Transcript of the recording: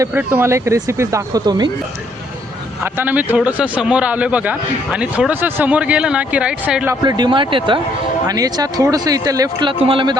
Separate तुम्हाला एक recipes दाखवतो मी. आता ना मी थोडंसं समोर आलो आहे बघा आणि थोडंसं समोर गेलं ना की राईट साईडला आपलं डीमार्ट येतं आणि याच्या थोडंसं इथे लेफ्टला तुम्हाला मी.